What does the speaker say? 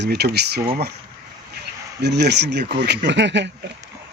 Gezmeyi çok istiyorum ama beni yersin diye korkuyorum.